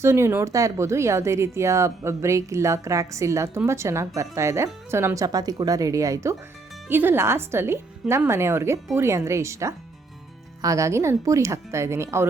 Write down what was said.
So ನೀವು ನೋಡ್ತಾ ಇರ್ಬೋದು, ಯಾವುದೇ ರೀತಿಯ ಬ್ರೇಕ್ ಇಲ್ಲ, ಕ್ರ್ಯಾಕ್ಸ್ ಇಲ್ಲ, ತುಂಬ ಚೆನ್ನಾಗಿ ಬರ್ತಾ ಇದೆ. ಸೊ ನಮ್ಮ ಚಪಾತಿ ಕೂಡ ರೆಡಿ ಆಯಿತು. ಇದು ಲಾಸ್ಟಲ್ಲಿ ನಮ್ಮ ಮನೆಯವ್ರಿಗೆ ಪೂರಿ ಅಂದರೆ ಇಷ್ಟ, ಹಾಗಾಗಿ ನಾನು ಪೂರಿ ಹಾಕ್ತಾಯಿದ್ದೀನಿ. ಅವರು.